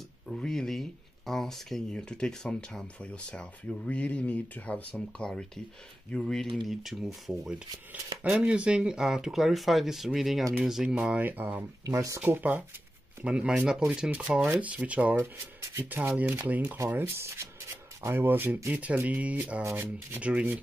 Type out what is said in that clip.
Really asking you to take some time for yourself. You really need to have some clarity. You really need to move forward. I am using, to clarify this reading, I'm using my Scopa, my Napolitan cards, which are Italian playing cards. I was in Italy during